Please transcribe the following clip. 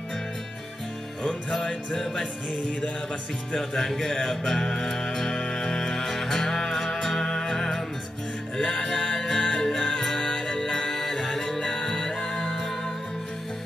Und heute weiß jeder, was sich dort angebahnt. La la la la la la la la la.